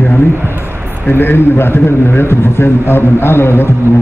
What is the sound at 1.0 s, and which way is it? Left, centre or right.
A man's voice, left.